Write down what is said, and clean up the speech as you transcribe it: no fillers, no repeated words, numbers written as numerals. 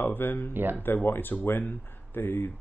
Of him. Yeah. They wanted to win. They